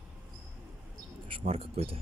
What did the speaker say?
Кошмар какой-то.